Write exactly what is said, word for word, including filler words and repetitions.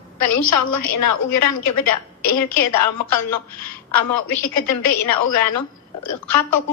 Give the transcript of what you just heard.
Bal insha Allah inaa ugu yaraan gabadha ehelkeeda aan maqalno ama wixii ka dambeey inaa ogaano qaabka.